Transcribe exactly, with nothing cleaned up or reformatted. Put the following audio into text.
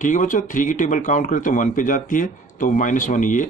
ठीक है बच्चों, थ्री की टेबल काउंट करें तो वन पे जाती है, तो माइनस वन ये।